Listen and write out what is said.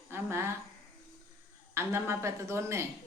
ஆமாம், அந்த அம்மா பெற்றது ஒன்று.